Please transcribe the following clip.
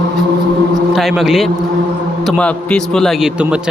Time ಆಗಲಿ ತುಂಬ peaceful ಆಗಿ ತುಂಬ.